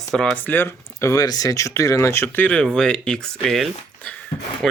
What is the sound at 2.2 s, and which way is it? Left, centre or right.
Speech, left.